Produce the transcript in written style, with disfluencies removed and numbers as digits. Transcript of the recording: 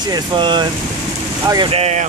Shit's fun. I give a damn.